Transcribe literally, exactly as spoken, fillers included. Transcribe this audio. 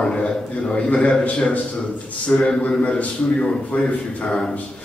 Arnett. You know, I even had a chance to sit in with him at his studio and play a few times.